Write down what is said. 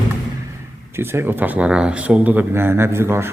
Keçək otaqlara. Solda da bir dənə nə bizi qarşı.